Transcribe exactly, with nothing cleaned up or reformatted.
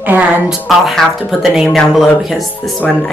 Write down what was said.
And I'll have to put the name down below because this one